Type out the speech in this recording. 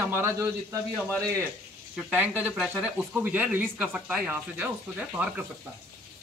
हमारा जो जितना भी हमारे जो टैंक का जो प्रेशर है उसको भी जो है रिलीज कर सकता है, यहाँ से जो है उसको जो है बाहर कर सकता है।